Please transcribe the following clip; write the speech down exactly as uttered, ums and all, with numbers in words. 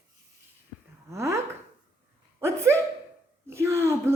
Так. Оце яблуко.